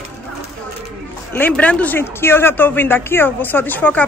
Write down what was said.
Lembrando, gente, que eu já tô vendo aqui, ó, vou só desfocar.